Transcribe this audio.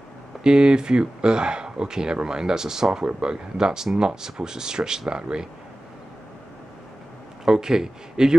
If you, okay, never mind, that's a software bug. That's not supposed to stretch that way. Okay, if you